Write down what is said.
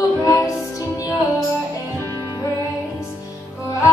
Rest in your embrace, for